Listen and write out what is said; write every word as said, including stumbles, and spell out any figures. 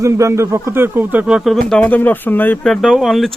ব্র্যান্ডের পক্ষ থেকে কবুতর ক্রয় করবেন, দামাদামির অপশন নাই। এই পেয়ারটাও অনলি।